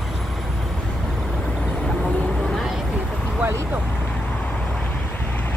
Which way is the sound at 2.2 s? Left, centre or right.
Centre.